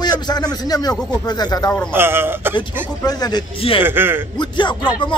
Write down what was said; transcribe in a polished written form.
Woyɛ bisa na mesɛ nyɛ me koko president adaworo ma. Enti koko president deɛ wodi agorɔ wobɛma.